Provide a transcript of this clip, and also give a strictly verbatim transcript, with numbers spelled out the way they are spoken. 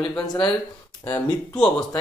পেনশনারের মৃত্যু অবস্থায়।